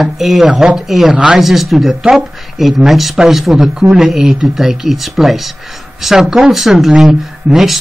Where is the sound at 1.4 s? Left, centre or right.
Centre.